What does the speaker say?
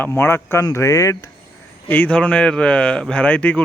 Moroccan red, এই ধরনের ভ্যারাইটিগুলো।